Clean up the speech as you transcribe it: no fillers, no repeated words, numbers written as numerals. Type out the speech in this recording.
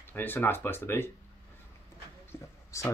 And it's a nice place to be. So